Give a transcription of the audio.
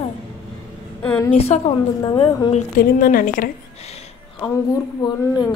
நிசாக்கா வந்திருந்தாங்க, உங்களுக்கு தெரியும் தான் நினைக்கிறேன். அவங்க ஊருக்கு போகணுன்னு எங்கள்.